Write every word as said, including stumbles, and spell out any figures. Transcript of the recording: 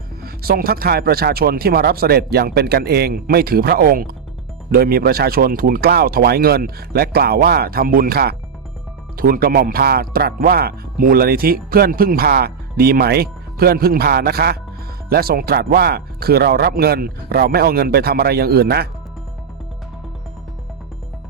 ทรงทักทายประชาชนที่มารับเสด็จอย่างเป็นกันเองไม่ถือพระองค์ โดยมีประชาชนทูลเกล้าถวายเงิน และกล่าวว่าทำบุญค่ะ ทูลกระหม่อมพาตรัสว่ามูลนิธิเพื่อนพึ่งพาดีไหม เพื่อนพึ่งพานะคะ และทรงตรัสว่าคือเรารับเงินเราไม่เอาเงินไปทำอะไรอย่างอื่นนะ